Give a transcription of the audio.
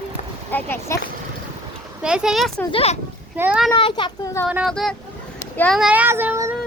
Arkadaşlar. Beni seviyorsunuz değil mi? Ne zaman like attınız, abone oldunuz? Yorumlara yazın.